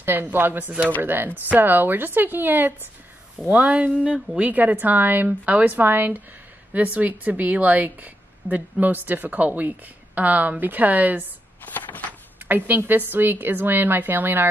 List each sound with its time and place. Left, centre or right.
0.0 s a woman's voice: right
11.6 s a sound: left
12.4 s a woman's voice: right